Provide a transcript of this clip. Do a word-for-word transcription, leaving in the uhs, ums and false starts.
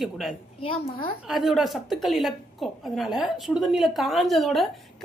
கூடாது. ஏம்மா? அதோட சத்துக்கள் இழக்கும். அதனால சுடுதண்ணியில் காஞ்சதோட.